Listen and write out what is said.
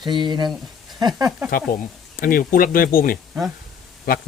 41 ครับผม อันนี้ปูหลักหน่วยปูนี่ ฮะ หลัก